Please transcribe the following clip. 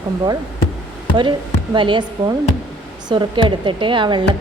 ഒരു വലിയ സ്പൂൺ സുർക്ക എടുത്തിട്ട് ആ വെള്ളം.